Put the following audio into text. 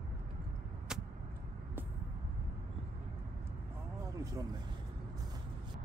아, 좀 줄었네.